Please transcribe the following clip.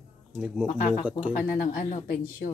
Makakakuha Nagmumukat kayo. ka na ng ano, pensyon.